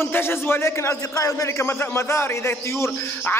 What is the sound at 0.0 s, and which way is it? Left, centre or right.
A man's voice, left.